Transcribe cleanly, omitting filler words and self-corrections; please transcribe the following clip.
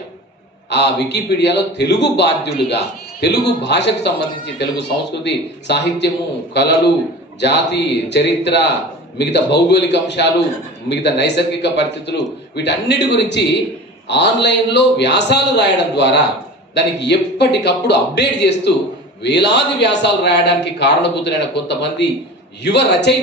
ఆ వికీపీడియాలో తెలుగు బాధ్యులుగా తెలుగు భాషకు సంబంధించి తెలుగు సంస్కృతి, సాహిత్యము, కళలు, జాతి, చరిత్ర, మిగతా భౌగోళిక అంశాలు, మిగతా నైసర్గిక పరిస్థితులు, వీటన్నిటి గురించి ఆన్లైన్లో వ్యాసాలు రాయడం ద్వారా దానికి ఎప్పటికప్పుడు అప్డేట్ చేస్తూ వేలాది వ్యాసాలు రాయడానికి కారణభూతులైన కొంతమంది యువ రచయిత.